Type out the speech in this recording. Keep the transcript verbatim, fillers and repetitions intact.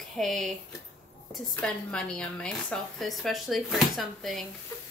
Okay to spend money on myself, especially for something.